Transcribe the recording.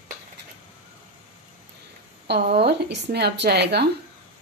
और इसमें अब जाएगा।